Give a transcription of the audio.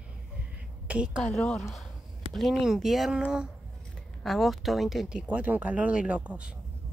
Qué calor. Pleno invierno, agosto 2024, un calor de locos.